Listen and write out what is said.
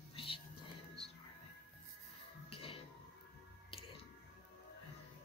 Get in.